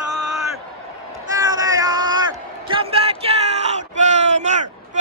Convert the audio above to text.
There they are! Come back out! Boomer!